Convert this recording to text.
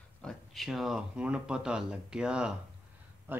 اچھا، ہن پتہ لگیا۔